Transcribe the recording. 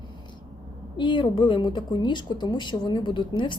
І робила йому таку ніжку, тому що вони будуть не в